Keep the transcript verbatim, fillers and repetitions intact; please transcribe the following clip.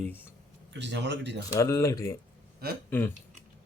കിട്ടി, നമ്മളെ കിട്ടിനാ? എല്ലാം കിട്ടി. ഏ? ഉം.